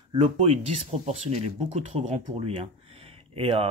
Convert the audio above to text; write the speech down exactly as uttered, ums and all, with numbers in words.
Le pot est disproportionné, il est beaucoup trop grand pour lui, hein. Et euh,